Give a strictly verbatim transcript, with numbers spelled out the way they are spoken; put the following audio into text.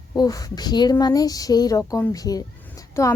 উফ, ভিড় মানে সেই রকম ভিড়। তো।